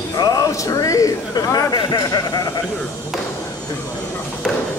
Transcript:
Oh, Sharif!